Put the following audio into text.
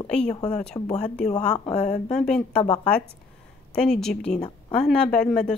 اي خضرة تحبوها ديروها ما بين الطبقات ثاني تجي بنينه. هنا بعد ما درت.